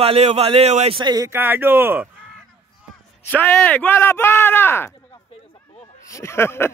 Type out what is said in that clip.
Valeu, valeu, é isso aí, Ricardo. Isso aí, Guanabara!